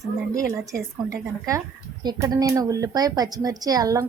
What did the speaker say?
ఇలా చేసుకుంటే కనుక. ఇక్కడ నేను ఉల్లిపాయ, పచ్చిమిర్చి, అల్లం.